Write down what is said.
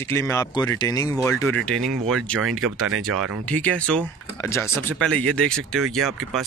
Basically मैं आपको retaining wall to retaining wall joint का बताने जा रहा हूँ, ठीक है। सो अच्छा, सबसे पहले ये देख सकते हो, ये आपके पास।